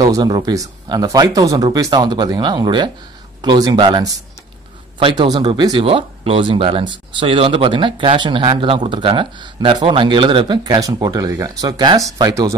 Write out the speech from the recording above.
Thousand rupees. அந்த 5,000 rupees தான் வந்து பார்த்தீங்கன்னா உங்களுடைய closing balance. 5,000 rupees your closing balance. So இது வந்து பார்த்தீங்கன்னா cash in hand தான் கொடுத்துருக்காங்க. தேர்ஃபோர் நான் இங்கே எழுதுறப்ப கேஷ் போட்டு எழுதிக்கிறேன். So cash 5,000.